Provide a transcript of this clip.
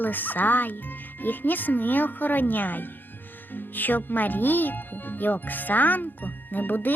Колисає, їхні сни охороняє, щоб Марійку і Оксанку не буди.